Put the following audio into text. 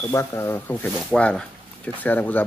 Các bác không thể bỏ qua rồi. Chiếc xe đang có giá.